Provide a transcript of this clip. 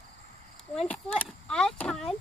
One foot at a time.